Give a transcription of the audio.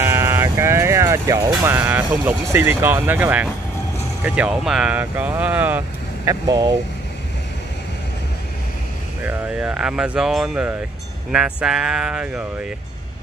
Cái chỗ mà thung lũng Silicon đó các bạn, cái chỗ mà có Apple rồi Amazon rồi NASA rồi.